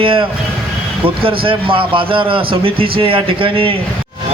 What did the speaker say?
खोतकर साहेब बाजार समितीचे या ठिकाणी.